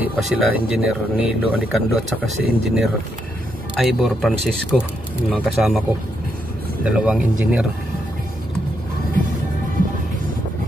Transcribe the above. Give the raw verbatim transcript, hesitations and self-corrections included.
Pa sila Engineer Nilo Alicando at saka si Engineer Ivor Francisco, yung mga kasama ko, dalawang engineer.